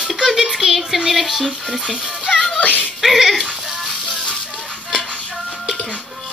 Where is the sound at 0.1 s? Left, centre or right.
Centre.